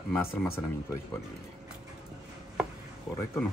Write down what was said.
Más almacenamiento disponible. Correcto, nos